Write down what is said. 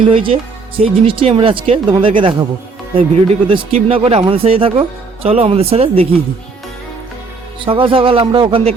হয়েছে, সেই জিনিসটি আমরা আজকে তোমাদেরকে দেখাবো। তাই ভিডিওটি কোথাও স্কিপ না করে আমাদের সাথে থাকো, চলো আমাদের সাথে দেখিয়ে দিই। সকাল সকাল আমরা ওখান থেকে।